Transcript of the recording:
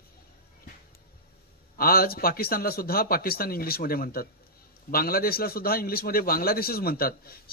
आज पाकिस्तानला सुद्धा पाकिस्तान इंग्लिशमध्ये म्हणतात, बांगलादेशला सुद्धा इंग्लिशमध्ये बांगलादेशच म्हणतात.